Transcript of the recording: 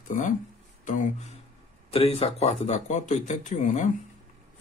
Né? Então, 3 a quarta dá quanto? 81, né?